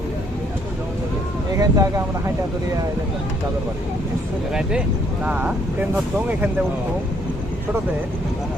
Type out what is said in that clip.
এখান থেকে আগে আমরা হাইটা দরিয়া যেতাম দাদার বাড়ি। রাইতে? না, ট্রেন ধরতাম, এখান থেকে উঠতাম ছোটতে।